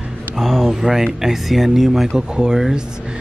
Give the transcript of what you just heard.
All right, I see a new Michael Kors.